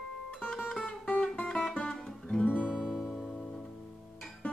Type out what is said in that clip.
(no speech)